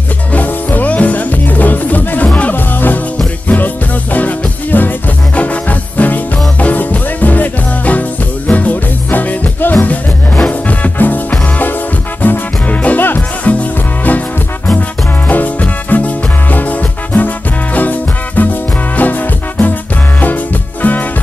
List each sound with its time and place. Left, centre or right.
0.3 s music: left
2.5 s music: left
15.2 s music: left